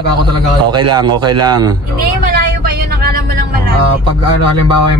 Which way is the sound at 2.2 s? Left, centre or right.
Right.